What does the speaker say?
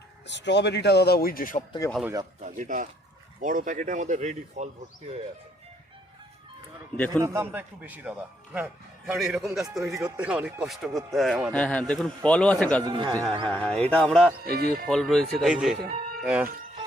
স্ট্রবেরিটা দাদা ওই যে সব থেকে ভালো জাতটা, যেটা বড় প্যাকেটে আমাদের রেডি ফল ভর্তি হয়ে আছে। দেখুন। এটার দামটা একটু বেশি দাদা, হ্যাঁ, কারণ এরকম গাছ তৈরি করতে অনেক কষ্ট করতে হয় আমাদের। হ্যাঁ হ্যাঁ, দেখুন ফলও আছে গাছগুলোতে। হ্যাঁ হ্যাঁ হ্যাঁ হ্যাঁ, এটা আমরা এই যে ফল রয়েছে এই যে গাছগুলোতে।